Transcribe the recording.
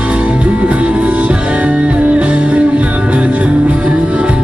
Shake your.